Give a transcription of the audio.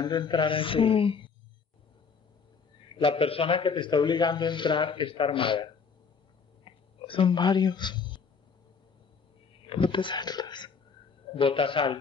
Entrar en Sube. Sí. La persona que te está obligando a entrar está armada. Son varios. Botas altas. Botas altas.